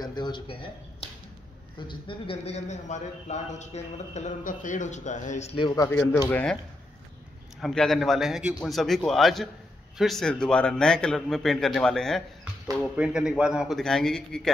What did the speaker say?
गंदे हो चुके हैं। तो जितने भी गंदे गंदे हमारे प्लांट हो चुके हैं, मतलब कलर उनका फेड हो चुका है, इसलिए वो काफ़ी गंदे हो गए हैं। हम क्या करने वाले हैं कि उन सभी को आज फिर से दोबारा नए कलर में पेंट करने वाले हैं। तो वो पेंट करने के बाद हम आपको दिखाएंगे कि।